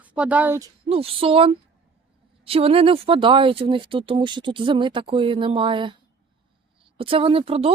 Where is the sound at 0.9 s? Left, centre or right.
Right.